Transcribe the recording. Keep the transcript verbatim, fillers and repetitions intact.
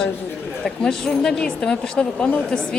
Так ми ж журналісти, ми прийшли виконувати свій.